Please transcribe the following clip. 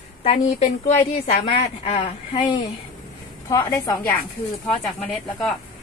ตานีเป็นกล้วยที่สามารถให้ เพาะได้สองอย่างคือเพาะจากเมล็ดแล้วก็